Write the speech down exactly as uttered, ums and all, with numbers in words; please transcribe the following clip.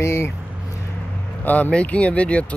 Me uh, making a video to.